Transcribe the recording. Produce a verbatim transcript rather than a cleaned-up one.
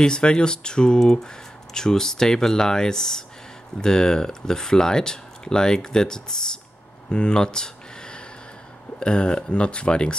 These values to to stabilize the the flight, like that it's not uh, not riding.